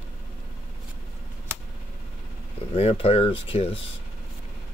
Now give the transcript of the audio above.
The Vampire's Kiss.